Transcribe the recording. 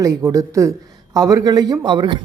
கொடுத்து அவர்களையும் அவர்கள்.